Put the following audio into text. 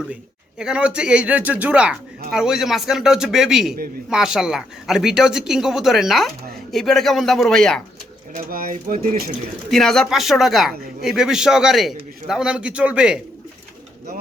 এখানে হচ্ছে এইটা হচ্ছে জোড়া, আর ওই যে মাঝখানেটা হচ্ছে বেবি। মাশাল্লাহ। আর বিটা হচ্ছে কিং কবুতরের না? এই বেটা কেমন দাম পড়বে ভাইয়া? এটা ভাই 3500 টাকা। 3500 টাকা এই বেবির সহকারে। দাম দাম কি চলবে?